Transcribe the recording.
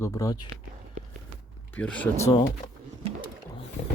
Dobrać. Pierwsze co?